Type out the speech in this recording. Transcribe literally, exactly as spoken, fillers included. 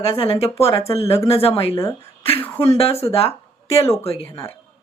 झालं आणि त्या पोराचं लग्न जमायलं तर हुंडा सुद्धा ते लोक घेणार.